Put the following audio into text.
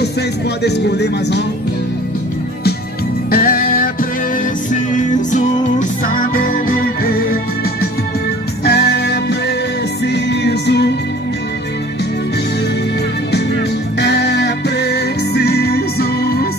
Vocês podem escolher mais um. É preciso saber viver. É preciso. É preciso.